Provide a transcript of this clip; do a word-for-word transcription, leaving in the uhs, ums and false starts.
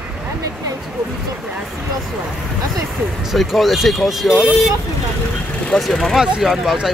I make me to go meet up there. Serious one. That's what I say. So he calls, they say he calls you all. Because your mama. Because your mama see you outside.